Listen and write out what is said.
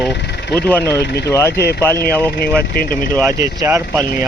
બુધવારનો રોજ મિત્રો આજે પાલની આવકની વાત કરીએ તો મિત્રો આજે 4 પાલની.